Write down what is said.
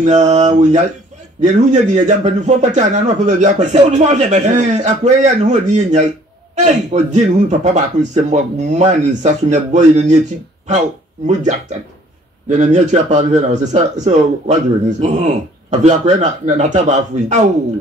Nyinaa wɔnyae. Deɛ ne ho nyɛ din agya mpanimfoɔ pata anaa na ɔpɛ baabi akɔhyɛ. Sɛ wode sɛ ɔhwɛ bɛhwɛ no. Akoa yi a ne ho ɔden yɛ nyae. Ɔgye ne ho no papa baako nsɛm ɔmaa ne nsa so na ɛbɔ yi n'ani akyi paw mogya ta. Deɛ n'ani akyi apaa no hwɛ na ɔsɛ sɛ wagye w'ani so. Afei akoa na n'atabaafo yi.